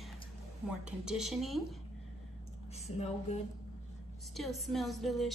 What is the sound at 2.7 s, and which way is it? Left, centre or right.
Speech, left.